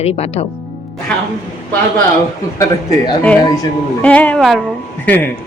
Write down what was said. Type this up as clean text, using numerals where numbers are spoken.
পাঠাও। পারবা পাঠাইতে? আমি না ইসে করলে। হ্যাঁ, পারবো।